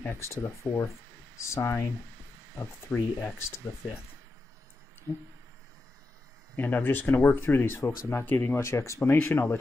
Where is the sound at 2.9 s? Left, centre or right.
Left.